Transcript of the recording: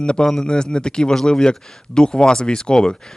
Напевно, не такий важливий, як дух вас, військових.